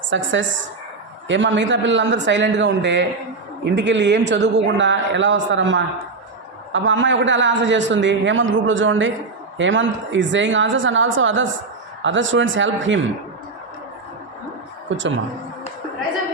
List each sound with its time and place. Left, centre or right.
0.1 s a man's voice: right
14.8 s speech: right